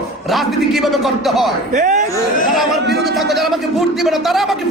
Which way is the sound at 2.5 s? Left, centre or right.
Centre.